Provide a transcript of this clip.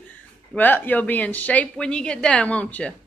Well, you'll be in shape when you get done, won't you?